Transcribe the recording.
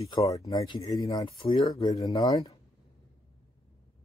Card, 1989 Fleer, graded a 9.